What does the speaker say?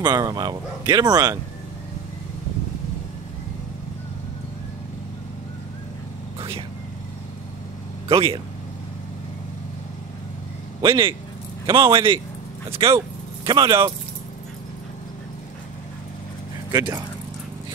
Marble. Get him a run. Go get him. Go get him. Wendy. Come on, Wendy. Let's go. Come on, dog. Good dog.